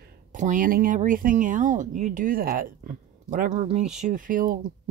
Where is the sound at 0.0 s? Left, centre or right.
Right.